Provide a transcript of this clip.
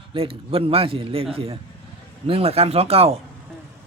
เลขเบิ้ลมาสิเลขสิหนึ่งละกัน29